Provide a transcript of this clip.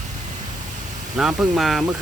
น้ำเพิ่งมาเมื่อ